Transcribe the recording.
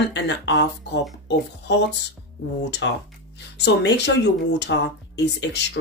1.5 cup of hot water. So make sure your water is extra.